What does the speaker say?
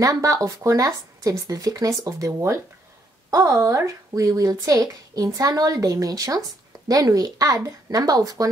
Number of corners times the thickness of the wall, or we will take internal dimensions, then we add number of corners.